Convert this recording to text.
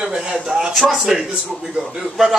Never had the option. Trust me. This is what we gonna do. But